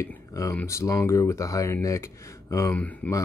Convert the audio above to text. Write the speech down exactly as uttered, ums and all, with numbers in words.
Um, it's longer with a higher neck. Um, my